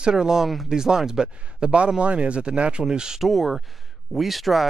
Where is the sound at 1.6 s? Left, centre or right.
Right.